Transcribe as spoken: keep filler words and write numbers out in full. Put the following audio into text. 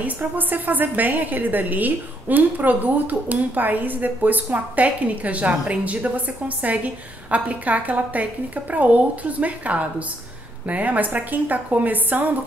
Para você fazer bem aquele dali, um produto, um país, e depois com a técnica já aprendida você consegue aplicar aquela técnica para outros mercados, né? Mas para quem está começando,